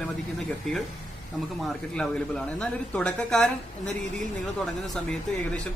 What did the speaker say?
മതിക്കുന്ന ഗപ്പികൾ നമുക്ക് മാർക്കറ്റിൽ അവൈലബിൾ ആണ്. എന്നാൽ ഒരു തുടക്കക്കാരൻ എന്ന രീതിയിൽ നിങ്ങൾ തുടങ്ങുന്ന സമയത്ത് ഏകദേശം